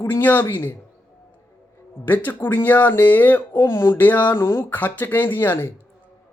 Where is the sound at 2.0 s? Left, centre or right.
Left.